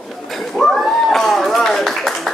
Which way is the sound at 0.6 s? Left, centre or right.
Centre.